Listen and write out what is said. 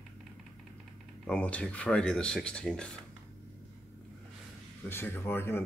And we'll take Friday the 16th for the sake of argument.